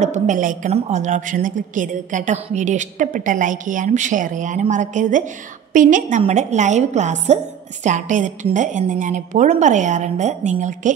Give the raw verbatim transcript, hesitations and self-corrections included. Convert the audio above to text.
ബെല്ലൈക്കണും all option ഒന്ന് click ചെയ്ത് വെക്കുക കേട്ടോ. വീഡിയോ ഇഷ്ടപ്പെട്ട ലൈക്ക് ചെയ്യാനും ഷെയർ ചെയ്യാനും മറക്കരുത്. പിന്നെ നമ്മുടെ live class start ചെയ്തിട്ടുണ്ട് എന്ന് ഞാൻ എപ്പോഴും പറയാറുണ്ട്. നിങ്ങൾക്ക്.